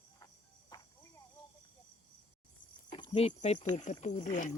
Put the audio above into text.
รีบไปเปิดประตูด่วน